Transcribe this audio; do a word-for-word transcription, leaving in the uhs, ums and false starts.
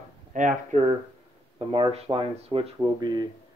After the Marshline switch will be